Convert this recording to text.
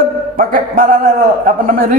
Pakai paralel apa namanya?